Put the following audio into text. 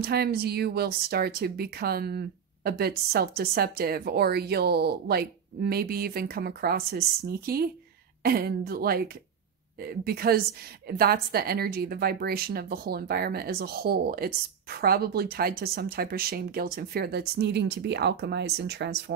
Sometimes you will start to become a bit self-deceptive, or you'll like maybe even come across as sneaky, and like, because that's the energy, the vibration of the whole environment as a whole. It's probably tied to some type of shame, guilt, and fear that's needing to be alchemized and transformed.